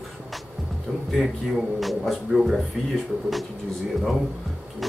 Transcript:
Eu não tenho aqui as biografias para poder te dizer, não, que